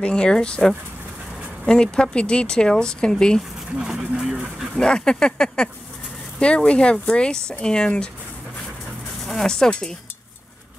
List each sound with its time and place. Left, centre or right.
0.0 s speech: centre
1.7 s speech: centre
3.7 s speech: centre
4.7 s speech: centre
9.2 s speech: centre